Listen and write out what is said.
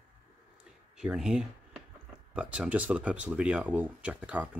Here and here. But just for the purpose of the video, I will jack the car up and